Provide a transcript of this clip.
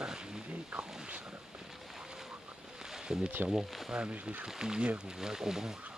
Ah, j'ai une vieille crampe, ça là. C'est un étirement. Ouais, mais je l'ai chopé hier, gros branche.